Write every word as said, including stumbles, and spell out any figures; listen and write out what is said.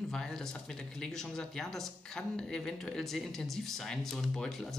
Weil, das hat mir der Kollege schon gesagt, ja, das kann eventuell sehr intensiv sein, so ein Beutel. Also